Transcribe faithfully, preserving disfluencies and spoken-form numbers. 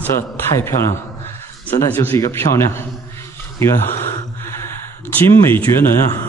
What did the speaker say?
这太漂亮了，真的就是一个漂亮，一个精美绝伦啊！